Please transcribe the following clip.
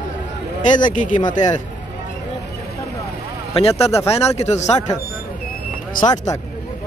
ये की कीमत है? 75 का फाइनल कितों? 60 तक।